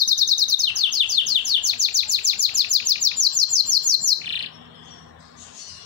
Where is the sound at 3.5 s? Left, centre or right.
Right.